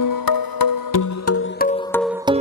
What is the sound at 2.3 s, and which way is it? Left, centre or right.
Music, centre.